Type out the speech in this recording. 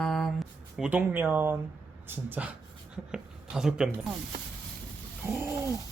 우동면 진짜 다 섞였네.